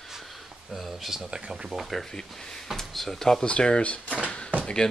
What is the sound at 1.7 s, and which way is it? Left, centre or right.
Speech, centre.